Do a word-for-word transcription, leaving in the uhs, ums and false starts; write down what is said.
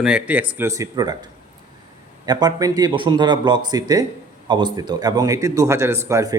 একটি exclusive product. অ্যাপার্টমেন্টটি Bashundhara block সিতে অবস্থিত এবং এটি দু হাজার স্কোয়ার ফিট।